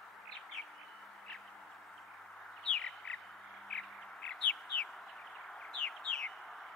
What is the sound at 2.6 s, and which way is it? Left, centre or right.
Bird, centre.